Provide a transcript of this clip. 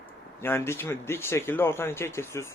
Yani dik, dik şekilde ortadan ikiye kesiyorsunuz.